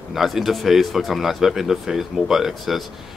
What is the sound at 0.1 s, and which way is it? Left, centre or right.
Speech, centre.